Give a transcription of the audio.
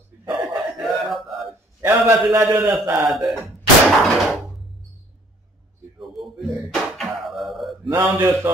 É uma vacilada e uma dançada. Você jogou bem. Não deu.